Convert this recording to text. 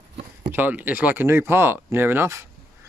So it's like a new part, near enough.